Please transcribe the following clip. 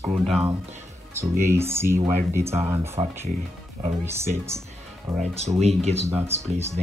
Scroll down to where you see wipe data and factory reset. All right, so when you get to that place,